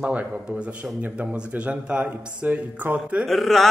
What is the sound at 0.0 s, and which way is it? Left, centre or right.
Speech, centre.